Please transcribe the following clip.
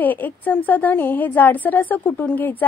1 चमचा धने हे जाडसर असं कुटून घ्यायचं.